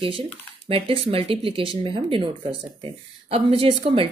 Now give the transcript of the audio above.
Matrix multiplication में हम denote कर सकते हैं। अब मुझे इसको।